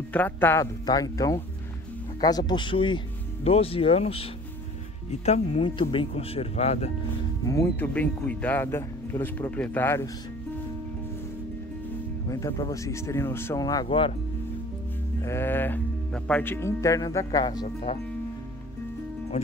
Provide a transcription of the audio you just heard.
Tratado, tá? Então, a casa possui 12 anos e tá muito bem conservada, muito bem cuidada pelos proprietários. Vou entrar para vocês terem noção lá agora da parte interna da casa, tá? Onde